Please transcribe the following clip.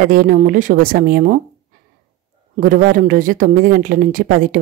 అదే నోములు శుభ సమయము గురువారం రోజు 9 గంటల నుంచి 10